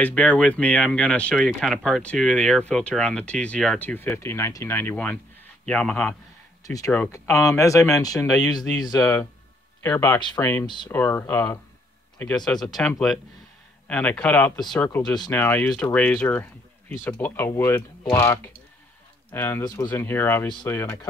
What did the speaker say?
Guys, bear with me. I'm going to show you kind of part two of the air filter on the TZR 250 1991 Yamaha two-stroke. As I mentioned, I use these airbox frames, or I guess as a template, and I cut out the circle just now. I used a razor, piece of a wood block, and this was in here obviously, and I cut